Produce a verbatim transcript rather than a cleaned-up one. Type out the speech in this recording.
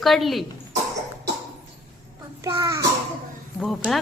कडली. भोपळा.